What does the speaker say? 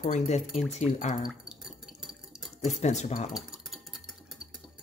Pouring this into our dispenser bottle.